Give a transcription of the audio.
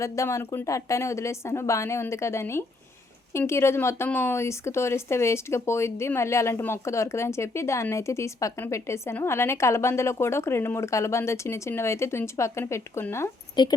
మారుద్దాం అనుకుంటే అట్టానే వదిలేస్తాను, బాగానే ఉంది కదని. ఇంక ఈరోజు మొత్తం ఇసుక తోలిస్తే వేస్ట్గా పోయిద్ది, మళ్ళీ అలాంటి మొక్క దొరకదని చెప్పి దాన్ని అయితే తీసి పక్కన పెట్టేశాను. అలానే కలబందలో కూడా ఒక 2-3 కలబంద చిన్న చిన్నవి అయితే తుంచి పక్కన పెట్టుకున్నా. ఇక్కడ.